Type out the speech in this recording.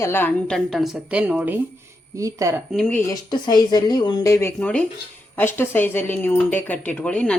ಎಲ್ಲ ಅಂಟಂಟು ಅನಿಸುತ್ತೆ ನೋಡಿ. ಈ ಥರ ನಿಮಗೆ ಎಷ್ಟು ಸೈಜಲ್ಲಿ ಉಂಡೆ ಬೇಕು ನೋಡಿ, ಅಷ್ಟು ಸೈಜಲ್ಲಿ ನೀವು ಉಂಡೆ ಕಟ್ಟಿಟ್ಕೊಳ್ಳಿ. ನಾನು.